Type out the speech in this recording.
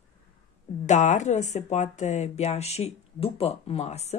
Dar se poate bea și după masă.